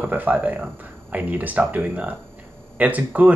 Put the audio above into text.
Up at 5 a.m. I need to stop doing that. It's good.